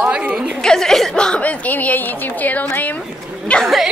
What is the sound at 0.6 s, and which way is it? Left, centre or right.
Speech, centre.